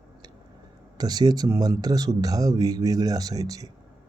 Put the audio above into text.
तसेच मंत्रसुद्धा वेगवेगळे असायचे.